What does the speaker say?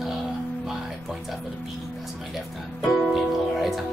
my pointer for the B, that's my left hand. Then on my right hand,